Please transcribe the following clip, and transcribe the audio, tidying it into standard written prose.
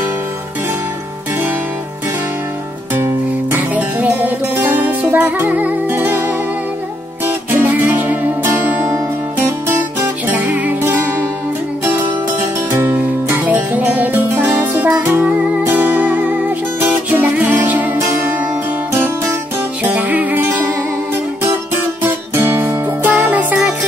Avec les dauphins sauvages, je nage, je nage. Avec les dauphins sauvages, je nage, je nage. Pourquoi massacrer?